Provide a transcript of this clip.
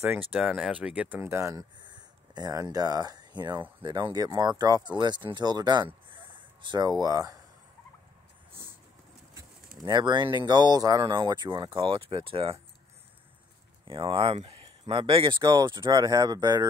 Things done as we get them done. And, you know, they don't get marked off the list until they're done. So, never-ending goals, I don't know what you want to call it, but, you know, my biggest goal is to try to have a better